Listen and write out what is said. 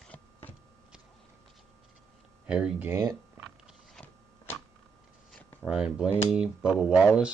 Harry Gant. Ryan Blaney, Bubba Wallace.